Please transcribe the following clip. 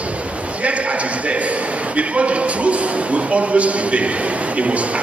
Yet at his death, because the truth will always prevail, he was.